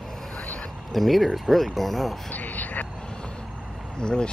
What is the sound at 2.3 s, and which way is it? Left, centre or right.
Speech, left.